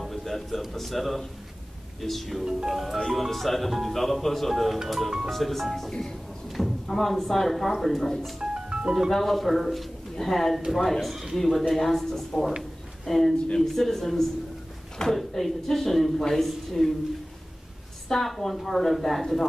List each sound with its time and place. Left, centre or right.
0.0 s a man's voice: centre
2.4 s speech: centre
3.0 s speech: centre
8.4 s music: centre
9.1 s speech: centre
18.0 s speech: centre